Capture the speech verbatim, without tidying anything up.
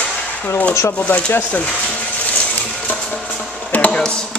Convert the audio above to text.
Having a little trouble digesting. There it goes.